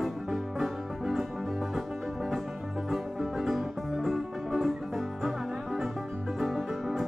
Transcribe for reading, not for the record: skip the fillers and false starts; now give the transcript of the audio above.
(no speech)